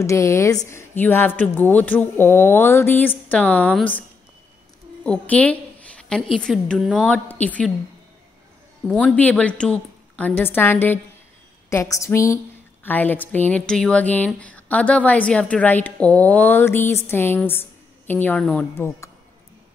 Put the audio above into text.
Today is you have to go through all these terms, okay? And if you won't be able to understand it, text me, I'll explain it to you again. Otherwise, you have to write all these things in your notebook.